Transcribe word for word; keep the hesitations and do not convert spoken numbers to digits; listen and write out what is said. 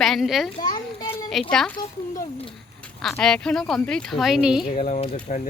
প্যান্ডেল এটা, আর এখনো কমপ্লিট হয়নি। গেলাম আমাদের।